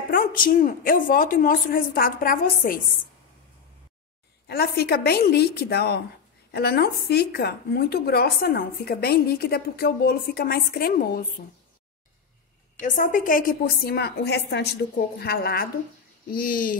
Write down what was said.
Prontinho, eu volto e mostro o resultado pra vocês. Ela fica bem líquida, ó. Ela não fica muito grossa, não. Fica bem líquida porque o bolo fica mais cremoso. Eu salpiquei aqui por cima o restante do coco ralado e